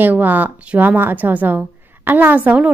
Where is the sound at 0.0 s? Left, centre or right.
Right.